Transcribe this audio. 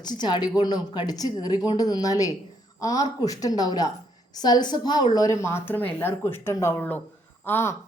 ചാടിക്കൊണ്ടും കടിച്ചു കീറിക്കൊണ്ട് നിന്നാലേ ആർക്കും ഇഷ്ടമുണ്ടാവില്ല. സൽസ്വഭാവമുള്ളവരെ മാത്രമേ എല്ലാവർക്കും ഇഷ്ടമുണ്ടാവുള്ളൂ. ആ.